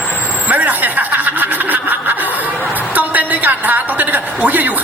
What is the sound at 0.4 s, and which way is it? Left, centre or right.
Chuckle, right.